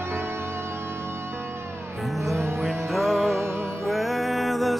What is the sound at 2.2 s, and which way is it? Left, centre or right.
Music, right.